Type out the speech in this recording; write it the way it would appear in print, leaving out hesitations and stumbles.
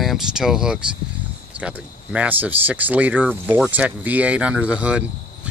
Lamps, tow hooks. It's got the massive 6-liter Vortec V8 under the hood.